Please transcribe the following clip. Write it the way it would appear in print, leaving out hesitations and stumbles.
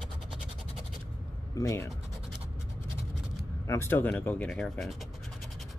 Man. I'm still gonna go get a haircut.